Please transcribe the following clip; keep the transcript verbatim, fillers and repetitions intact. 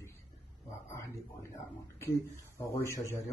ва аҳли оилаамон, ки оғои Шаҷариён.